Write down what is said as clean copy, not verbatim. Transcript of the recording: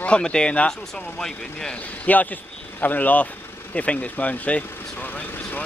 Comedy and that. I saw someone waving, yeah. Yeah, I was just having a laugh. Didn't think it's emergency. That's right, mate. That's right.